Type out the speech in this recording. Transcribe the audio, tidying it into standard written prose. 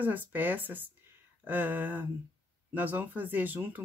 As peças, nós vamos fazer junto.